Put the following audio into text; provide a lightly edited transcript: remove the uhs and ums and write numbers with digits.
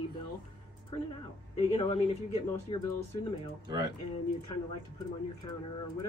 Bill, print it out. You know, I mean, if you get most of your bills through the mail, Right. and you kind of like to put them on your counter or whatever.